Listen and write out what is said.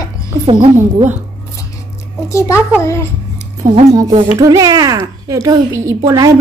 Có phòng có mong của. Chị bảo phòng. Phòng có mong của tôi lẹ. Để tôi bị bộ lại.